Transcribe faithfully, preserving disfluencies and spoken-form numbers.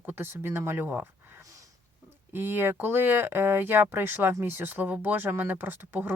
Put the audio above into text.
Яку ти собі намалював. І коли е, я прийшла в місію Слово Боже, мене просто погрузило.